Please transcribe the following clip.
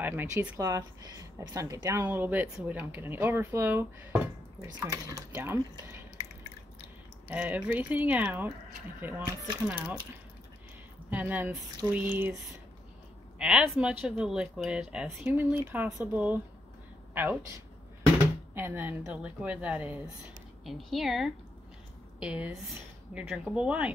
I have my cheesecloth. I've sunk it down a little bit so we don't get any overflow. We're just going to dump everything out if it wants to come out, and then squeeze as much of the liquid as humanly possible out. And then the liquid that is in here is your drinkable wine.